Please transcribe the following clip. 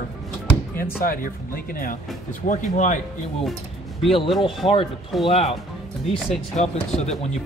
Inside here from leaking out. It's working right. It will be a little hard to pull out, and these things help it so that when you